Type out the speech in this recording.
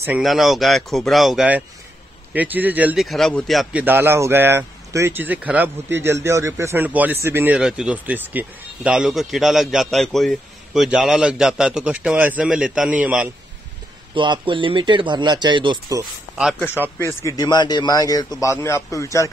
शेंगदाना हो गया, खोबरा हो गया, ये चीज़ें जल्दी ख़राब होती है। आपकी दाला हो गया, तो ये चीज़ें ख़राब होती है जल्दी और रिप्लेसमेंट पॉलिसी भी नहीं रहती दोस्तों इसकी। दालों को कीड़ा लग जाता है, कोई जाला लग जाता है, तो कस्टमर ऐसे में लेता नहीं है माल। तो आपको लिमिटेड भरना चाहिए दोस्तों। आपके शॉप पे इसकी डिमांड है, मांग है, तो बाद में आपको विचार।